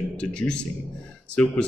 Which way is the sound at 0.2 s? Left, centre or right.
Centre.